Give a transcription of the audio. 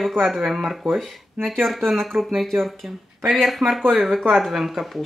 Выкладываем морковь, натертую на крупной терке. Поверх моркови выкладываем капусту.